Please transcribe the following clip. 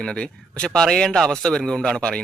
പക്ഷെ പറയേണ്ട അവസ്ഥ വരുന്നതുകൊണ്ടാണ് പറയുന്നത്.